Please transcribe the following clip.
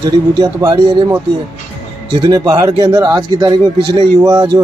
जड़ी बूटियां तो पहाड़ी एरिया में होती है। जितने पहाड़ के अंदर आज की तारीख में पिछले युवा जो।